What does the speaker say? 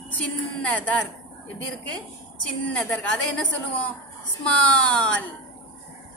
சின்னதா இருக்கு. எப்படி இருக்கு? சின்னதா இருக்கு. அதை என்ன சொல்லுவோம்? ஸ்மால்.